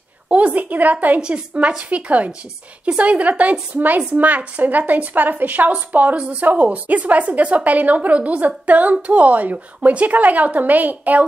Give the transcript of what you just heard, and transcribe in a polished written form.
Use hidratantes matificantes, que são hidratantes mais mates, são hidratantes para fechar os poros do seu rosto. Isso faz com que a sua pele não produza tanto óleo. Uma dica legal também é